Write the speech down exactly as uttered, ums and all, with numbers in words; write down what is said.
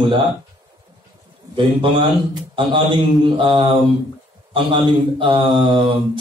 Gayunpaman, ang aming um, ang aming um,